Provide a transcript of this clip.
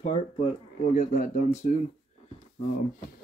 part, but we'll get that done soon.